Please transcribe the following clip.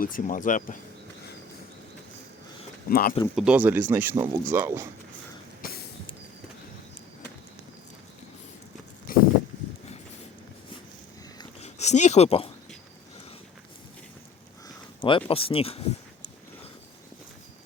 Вулиці Мазепи. В напрямку до залізничного вокзалу. Сніг випав. Випав сніг.